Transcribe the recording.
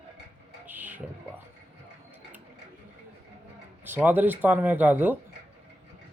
సోదరి స్థానమే కాదు.